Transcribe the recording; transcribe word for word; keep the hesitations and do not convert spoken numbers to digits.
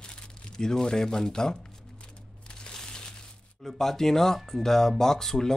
இதுவும் ரேபன் தான். உங்களுக்கு பார்த்தீங்கன்னா இந்த பாக்ஸ் உள்ள.